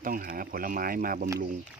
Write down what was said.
ต้องหาผลไม้มาบำรุง